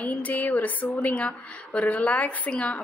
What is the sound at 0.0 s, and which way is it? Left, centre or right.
A woman's voice, left.